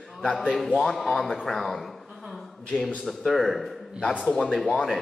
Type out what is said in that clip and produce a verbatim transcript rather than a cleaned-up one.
That they want on the crown, James the Third. That's the one they wanted.